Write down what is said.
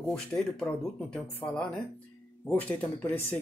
Gostei do produto, não tenho o que falar, né? Gostei também por esse.